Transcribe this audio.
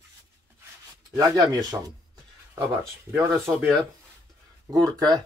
Jak ja mieszam? Zobacz, biorę sobie górkę.